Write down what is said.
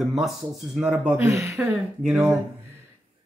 The muscles. It's not about the, you know.